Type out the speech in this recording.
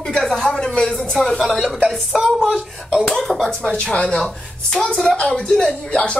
You guys are having an amazing time and I love you guys so much, and welcome back to my channel. So today I will do a new reaction.